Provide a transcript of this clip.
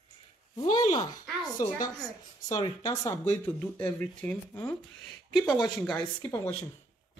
Voila. Ouch, so that's, sorry, that's how I'm going to do everything. Keep on watching, guys. Keep on watching.